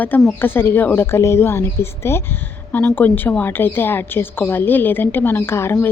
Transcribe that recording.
తర్వాత ముక్క సరిగా ఉడకలేదు అనిపిస్తే మనం కొంచెం వాటర్ అయితే యాడ్ చేసుకోవాలి. లేదంటే మనం కారం.